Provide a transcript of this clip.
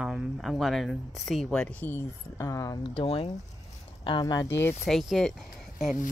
I'm going to see what he's doing. I did take it and